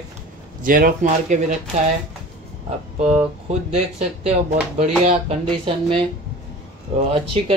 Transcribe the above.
Xerox मार के भी रखा है। आप खुद देख सकते हो, बहुत बढ़िया कंडीशन में, अच्छी।